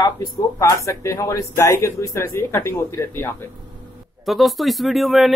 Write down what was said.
आप इसको काट सकते हैं और इस डाई के थ्रू इस तरह से ये कटिंग होती रहती है यहाँ पे। तो दोस्तों इस वीडियो में मैंने